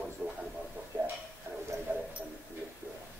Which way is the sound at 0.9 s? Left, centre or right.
Right.